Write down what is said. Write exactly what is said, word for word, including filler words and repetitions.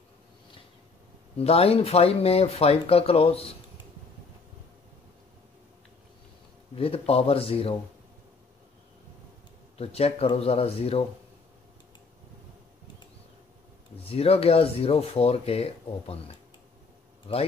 Nine five में five का close with power zero, तो चेक करो ज़रा, ज़ीरो ज़ीरो गया ज़ीरो फोर के ओपन में, राइट।